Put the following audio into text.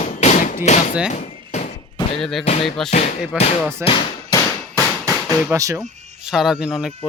অনেক টিন আছে। এই যে দেখুন, এই পাশেও আছে, এই পাশেও সারাদিন অনেক।